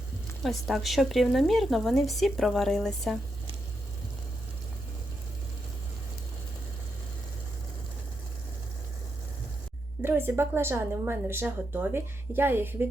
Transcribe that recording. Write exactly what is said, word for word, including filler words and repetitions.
Ось так, щоб рівномірно вони всі проварилися. Друзі, баклажани в мене вже готові, я їх від